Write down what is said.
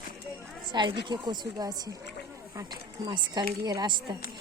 চারিদিকে কচু গাছ, আর মাঝখান দিয়ে রাস্তা।